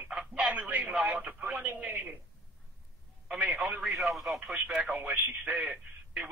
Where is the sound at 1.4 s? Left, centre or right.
Right.